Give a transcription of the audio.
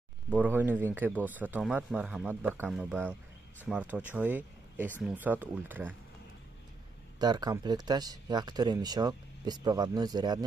Борҳои новинкаи босифат омад, марҳамат ба Канмобайл. Смартвочҳои S900 Ultra. Дар комплекташ якта ремешок, беспроводной зарядник.